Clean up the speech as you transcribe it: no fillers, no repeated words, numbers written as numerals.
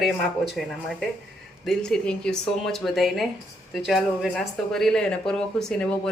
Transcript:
પ્રેમ આપો છો એના માટે દિલથી thank you so much બધાને. તો ચાલો, હવે નાસ્તો કરી લઈએ અને પર્વ ખુશીને બપોરે.